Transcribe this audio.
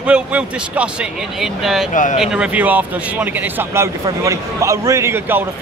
We'll discuss it in the review after. I just want to get this uploaded for everybody. But a really good goal to